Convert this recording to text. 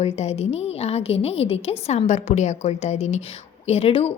ಇದ್ದೀನಿ. ಹಾಗೆಯೇ ಇದಕ್ಕೆ ಸಾಂಬಾರು ಪುಡಿ ಹಾಕ್ಕೊಳ್ತಾ ಇದ್ದೀನಿ. ಎರಡು.